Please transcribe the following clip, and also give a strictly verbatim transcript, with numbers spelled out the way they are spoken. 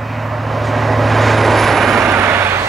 (no speech)